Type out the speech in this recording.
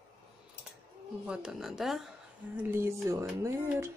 Вот она, да? Лизы ОНР.